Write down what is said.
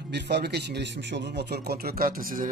Bir fabrika için geliştirmiş olduğumuz motor kontrol kartını sizlere